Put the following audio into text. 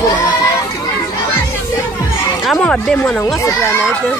Amwa mabe mwana ngo asepela na ye te.